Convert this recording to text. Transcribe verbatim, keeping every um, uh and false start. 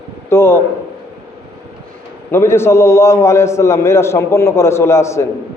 তো নবীজি সাল্লাল্লাহু আলাইহি সাল্লাম মেরাজ সম্পন্ন করে চলে আসছেন।